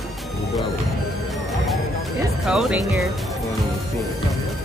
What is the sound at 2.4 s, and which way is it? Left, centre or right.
Speech, centre.